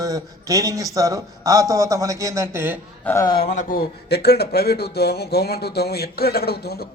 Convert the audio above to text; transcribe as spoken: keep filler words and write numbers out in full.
Training ఇస్తారు. ఆ తర్వాత మనకేంటంటే ఆ, మనకు ఎక్కడ ప్రైవేట్ ఉద్యోగము, గవర్నమెంట్ ఉద్యోగం, ఎక్కడంటే అక్కడ ఉద్యోగం.